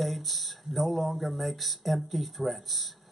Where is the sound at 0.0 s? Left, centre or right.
Centre.